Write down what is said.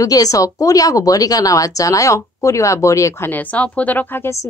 여기에서 꼬리하고 머리가 나왔잖아요. 꼬리와 머리에 관해서 보도록 하겠습니다.